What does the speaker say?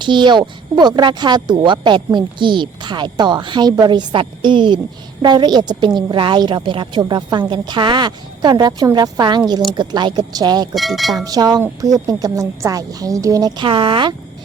ที่ยว บวกราคาตั๋ว 80,000 กีบ ขายต่อให้บริษัทอื่น รายละเอียดจะเป็นอย่างไร เราไปรับชมรับฟังกันค่ะ ก่อนรับชมรับฟังอย่าลืมกดไลค์กดแชร์ กดติดตามช่องเพื่อเป็นกำลังใจให้ด้วยนะคะ